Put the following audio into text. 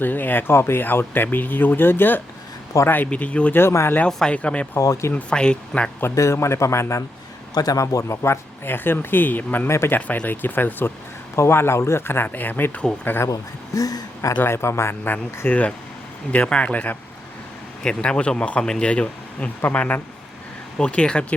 ซื้อแอร์ก็ไปเอาแต่ BTU เยอะๆ พอได้ BTU เยอะมาแล้วไฟก็ไม่พอกินไฟหนักกว่าเดิมอะไรประมาณนั้น ก็จะมาบ่นบอกว่าแอร์เคลื่อนที่มันไม่ประหยัดไฟเลยกินไฟสุดๆเพราะว่าเราเลือกขนาดแอร์ไม่ถูกนะครับผม อะไรประมาณนั้นคือแบบเยอะมากเลยครับ เห็นท่านผู้ชมมาคอมเมนต์เยอะอยู่ประมาณนั้น โอเคครับคลิป